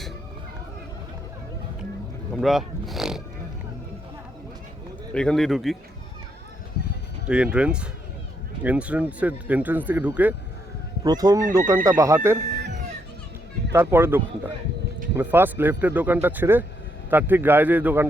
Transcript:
আমরা এখান দিয়ে ঢুকি, এই এন্ট্রেন্স থেকে ঢুকে প্রথম দোকানটা বাহাতের, তারপরের দোকানটা মানে ফার্স্ট লেফটের দোকানটা ছেড়ে তার ঠিক গায়ে যে দোকানটা।